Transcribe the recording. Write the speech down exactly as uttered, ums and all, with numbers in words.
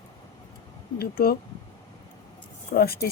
দুটো cross stitch.